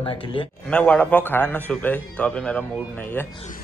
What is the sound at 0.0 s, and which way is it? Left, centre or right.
Speech, centre.